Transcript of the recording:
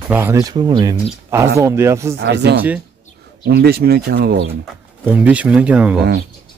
Narxi nechi pul buni endi? Arzon deyapsiz, aytingchi. 15 million kami bor buni. 15 million kami bor.